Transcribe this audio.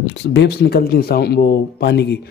Waves निकलती हैं वो पानी की।